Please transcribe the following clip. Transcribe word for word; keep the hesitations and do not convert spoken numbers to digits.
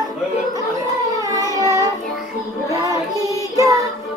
Tiga, tiga.